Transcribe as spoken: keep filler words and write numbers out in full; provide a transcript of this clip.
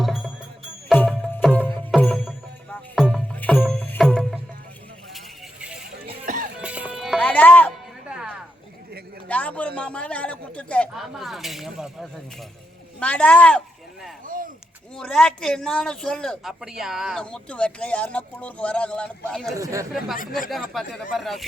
Madam, Dabur மாமா வேலை கொடுத்துட்டேன் மேடம். என்ன? உன் ரேட்டு என்னன்னு சொல்லு. அப்படியா? இந்த முத்து வெட்டில யாருன்னா குளூருக்கு வராங்களான்னு பாக்குறேன். இந்த சின்ன சின்ன பசங்க இருக்காங்க பாத்து, அதை பாரு.